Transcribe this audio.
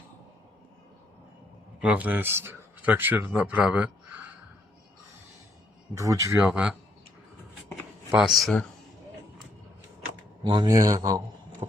Prawda jest w trakcie naprawy. Dwudrzwiowe. Pasy. No nie no. Po